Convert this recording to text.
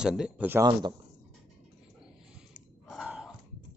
అండి, ప్రశాంతం.